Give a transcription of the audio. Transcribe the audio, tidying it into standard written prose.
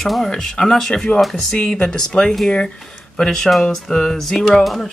Charge. I'm not sure if you all can see the display here, but it shows the 0. I'm gonna